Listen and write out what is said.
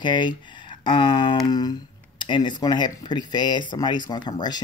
Okay? And it's going to happen pretty fast. Somebody's going to come rushing.